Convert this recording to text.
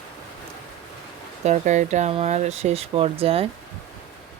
তরকারিটা আমার শেষ পর্যায়ে।